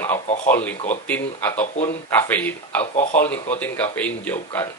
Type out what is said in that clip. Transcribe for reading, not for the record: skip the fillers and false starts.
Alkohol, nikotin, ataupun kafein. Alkohol, nikotin, kafein jauhkan.